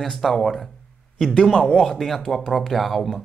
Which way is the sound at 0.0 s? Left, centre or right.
Centre.